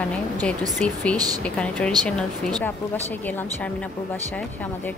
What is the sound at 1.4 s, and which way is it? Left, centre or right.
A woman's voice, centre.